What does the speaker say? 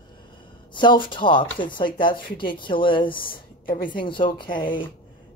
Self-talk. It's like, that's ridiculous. Everything's okay.